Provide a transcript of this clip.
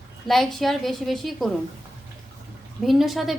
Like share বেশি বেশি করুন। ভিন্ন স্বাদে।